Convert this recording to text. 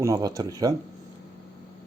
Una batıracağım.